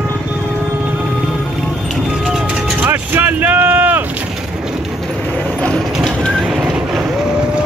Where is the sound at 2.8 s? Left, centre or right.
Right.